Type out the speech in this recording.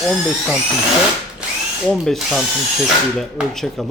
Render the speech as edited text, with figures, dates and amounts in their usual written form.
15 santim ise 15 santim şekliyle ölçek alıp.